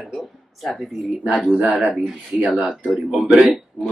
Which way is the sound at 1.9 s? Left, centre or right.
Centre.